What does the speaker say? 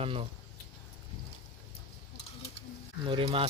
Muri mas.